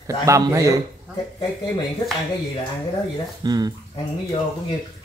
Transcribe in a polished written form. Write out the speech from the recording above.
Thịt băm hay gì? Cái miệng thích ăn cái gì là ăn cái đó gì đó. Ừ. Ăn mới vô cũng như.